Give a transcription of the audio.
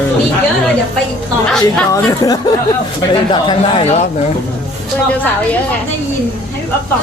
มีเยอะเลยเดี๋ยวไปอีกต่อ อีกตอนนึงไปดักข้างหน้าอีกรอบหนึง เพื่อนเจ้าสาวเยอะไง ได้ยินให้พี่อ๊อฟตอบ